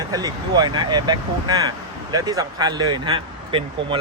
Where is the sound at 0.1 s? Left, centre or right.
Centre.